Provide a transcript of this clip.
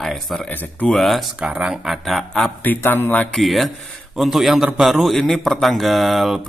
Acer SX2 sekarang ada updatean lagi ya. Untuk yang terbaru ini pertanggal